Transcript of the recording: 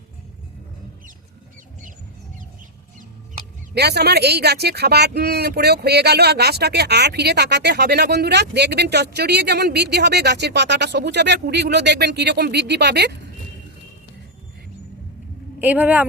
ব্যাস, আমার এই গাছে খাবার প্রয়োগ হয়ে গেল। আর গাছটাকে আর ফিরে তাকাতে হবে না বন্ধুরা। দেখবেন চচ্চড়িয়ে যেমন বৃদ্ধি হবে, গাছের পাতাটা সবুজ হবে, আর কুড়িগুলো দেখবেন কিরকম বৃদ্ধি পাবে। এইভাবে।